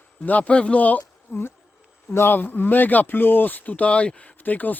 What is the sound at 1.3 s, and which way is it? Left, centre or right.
Speech, left.